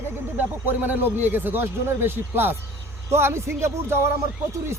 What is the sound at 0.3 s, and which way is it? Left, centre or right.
Speech, right.